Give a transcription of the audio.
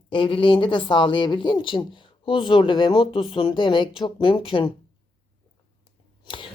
Evliliğinde de sağlayabildiğin için huzurlu ve mutlusun demek çok mümkün.